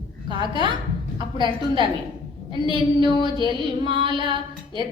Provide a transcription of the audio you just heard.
కాక అప్పుడు అంటుందామె, నిన్ను జన్మాల.